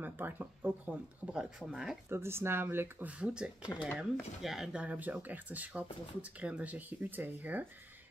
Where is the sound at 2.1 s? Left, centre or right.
Right.